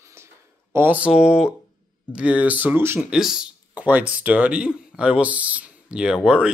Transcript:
Also, the solution is quite sturdy. I was worried.